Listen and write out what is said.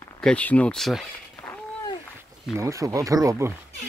Качнуться. Ну что, попробуем.